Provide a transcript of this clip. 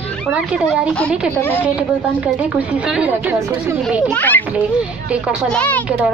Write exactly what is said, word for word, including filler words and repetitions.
उड़ान की तैयारी के लिए कृपया अपना ट्रे टेबल बंद कर दे, कुर्सी सीधी रखें और कुर्सी की पेटी बांध ले। टेक ऑफ और लैंडिंग के दौरान।